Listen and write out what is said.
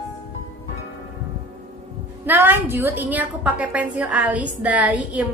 Nah lanjut, ini aku pakai pensil alis dari